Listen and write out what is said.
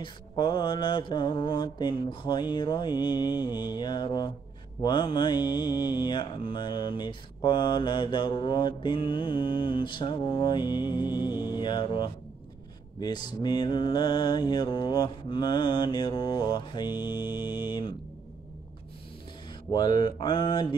مثقال ذرة خيرا يره ومن يعمل مثقال ذرة شرا يره. بسم الله الرحمن الرحيم. والعاديات.